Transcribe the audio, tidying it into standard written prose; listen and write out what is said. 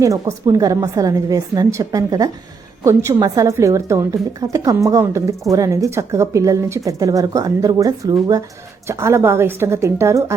నేను ఒక స్పూన్ గరం మసాలా అనేది వేస్తున్నాను. చెప్పాను కదా, కొంచెం మసాలా ఫ్లేవర్తో ఉంటుంది, కాకపోతే కమ్మగా ఉంటుంది కూర అనేది. చక్కగా పిల్లల నుంచి పెద్దల వరకు అందరూ కూడా సులువుగా చాలా బాగా ఇష్టంగా తింటారు.